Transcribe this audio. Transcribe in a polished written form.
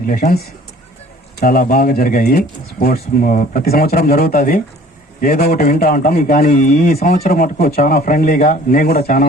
Relations చాలా బాగా జరిగాయి. స్పోర్ట్స్ ప్రతి సంవత్సరం జరుగుతుంది, ఏదో ఒకటి వింటూ ఉంటాం. కానీ ఈ సంవత్సరం మటుకు చాలా ఫ్రెండ్లీగా నేను కూడా చాలా.